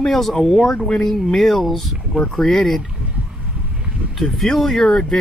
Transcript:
Meals award-winning meals were created to fuel your